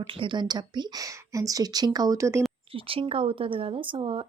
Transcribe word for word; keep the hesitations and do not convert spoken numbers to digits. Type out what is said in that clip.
అని చెప్పి. And stitching అవుతుంది స్టిచ్చింగ్ అవుతుంది కదా, సో.